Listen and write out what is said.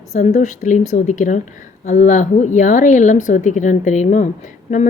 சந்தோஷத்துலேயும் சோதிக்கிறான். அல்லாஹு யாரையெல்லாம் சோதிக்கிறான் தெரியுமா? நம்ம.